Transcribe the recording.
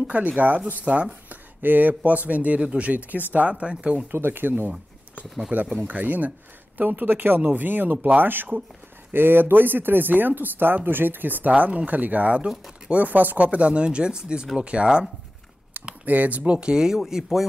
Nunca ligados, tá? Posso vender ele do jeito que está, tá? Então tudo aqui no... Só tomar cuidado para não cair, né? Então tudo aqui, ó, novinho no plástico. 2.300, tá? Do jeito que está, nunca ligado. Ou eu faço cópia da NAND antes de desbloquear. Desbloqueio e ponho.